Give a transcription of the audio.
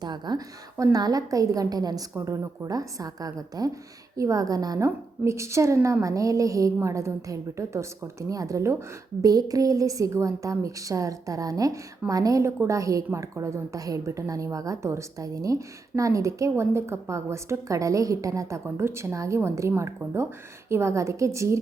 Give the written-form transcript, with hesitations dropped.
ಆಗ ಒಂದು 4-5 ಗಂಟೆ ನೆನೆಸ್ಕೊಂಡ್ರೂ ಕೂಡ ಸಾಕಾಗುತ್ತೆ. ಇವಾಗ ನಾನು ಮಿಕ್ಸ್ಚರನ್ನು ಮನೆಯಲ್ಲೇ ಹೇಗೆ ಮಾಡೋದು ಅಂತ ಹೇಳಿಬಿಟ್ಟು ತೋರಿಸ್ಕೊಡ್ತೀನಿ. ಅದರಲ್ಲೂ ಬೇಕ್ರಿಯಲ್ಲಿ ಸಿಗುವಂಥ ಮಿಕ್ಸ್ಚರ್ ಥರನೇ ಮನೆಯಲ್ಲೂ ಕೂಡ ಹೇಗೆ ಮಾಡ್ಕೊಳ್ಳೋದು ಅಂತ ಹೇಳಿಬಿಟ್ಟು ನಾನು ಇವಾಗ ತೋರಿಸ್ತಾ ಇದ್ದೀನಿ. ನಾನು ಇದಕ್ಕೆ 1 ಕಪ್ ಆಗುವಷ್ಟು ಕಡಲೆ ಹಿಟ್ಟನ್ನು ತಗೊಂಡು ಚೆನ್ನಾಗಿ ಒಂದ್ರಿ ಮಾಡಿಕೊಂಡು ಇವಾಗ ಅದಕ್ಕೆ ಜೀರಿಗೆ.